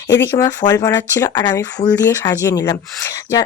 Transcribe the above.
এদিকে মা ফল বানাচ্ছিল আর আমি ফুল দিয়ে সাজিয়ে নিলাম।